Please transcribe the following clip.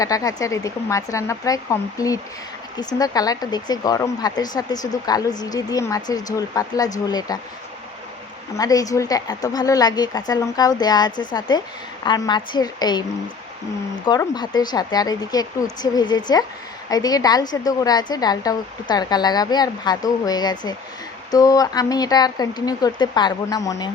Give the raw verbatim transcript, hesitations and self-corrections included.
কাটা খাচ্ছে। আর এদিকে মাছ রান্না প্রায় কমপ্লিট। কি সুন্দর কালারটা দেখছে, গরম ভাতের সাথে শুধু কালো জিরে দিয়ে মাছের ঝোল, পাতলা ঝোল। এটা আমার এই ঝোলটা এত ভালো লাগে, কাঁচা লঙ্কাও দেওয়া আছে সাথে, আর মাছের এই গরম ভাতের সাথে। আর এদিকে একটু উচ্ছে ভেজেছে, এদিকে ডাল সেদ্ধ করা আছে, ডালটাও একটু তড়কা লাগাবে, আর ভাতও হয়ে গেছে। তো আমি এটা আর কন্টিনিউ করতে পারবো না মনে।